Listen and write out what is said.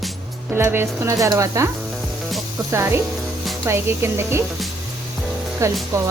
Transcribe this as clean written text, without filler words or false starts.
ఇలా వేసుకున్న తర్వాత ఒక్కసారి పైకి కిందకి కలుపుకోవాలి.